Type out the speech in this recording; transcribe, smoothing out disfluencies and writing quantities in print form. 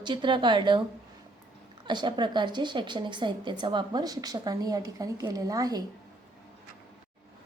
चित्र कार्ड अशा प्रकारचे शैक्षणिक साहित्याचा वापर शिक्षकांनी या ठिकाणी केलेला आहे.